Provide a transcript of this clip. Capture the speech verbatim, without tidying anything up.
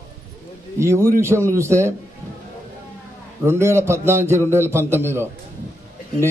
ఈ ఊరి విషయంలో చూస్తే రెండు వేల పద్నాలుగు నుంచి రెండు వేల పంతొమ్మిదిలో.